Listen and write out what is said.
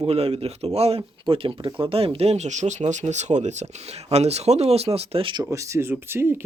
Вугля відрихтували, потім прикладаємо, дивимося, що з нас не сходиться. А не сходилось у нас те, що ось ці зубці, які